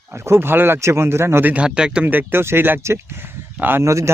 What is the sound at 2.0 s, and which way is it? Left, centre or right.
Speech, right.